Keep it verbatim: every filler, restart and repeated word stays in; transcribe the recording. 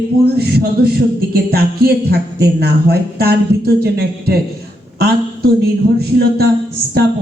পুরুষ সদস্যর দিকে তাকিয়ে থাকতে না হয়, তার ভিতর যেন একটা আত্মনির্ভরশীলতা স্থাপন।